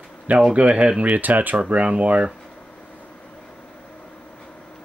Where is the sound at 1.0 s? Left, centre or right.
Right.